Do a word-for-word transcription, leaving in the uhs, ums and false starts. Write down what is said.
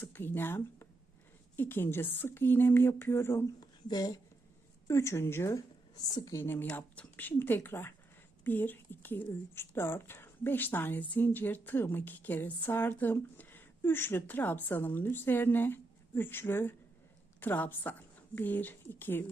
Sık iğnem, ikinci sık iğnemi yapıyorum ve üçüncü sık iğnemi yaptım. Şimdi tekrar bir, iki, üç, dört, beş tane zincir, tığımı iki kere sardım. Üçlü trabzanımın üzerine üçlü trabzan. bir, iki,